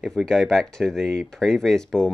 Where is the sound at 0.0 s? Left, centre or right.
Centre.